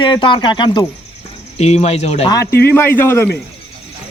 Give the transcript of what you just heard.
તાર કાકાને તો. ટીવીમાં આવી જાવ. હા, ટીવીમાં આવી જાઓ તમે.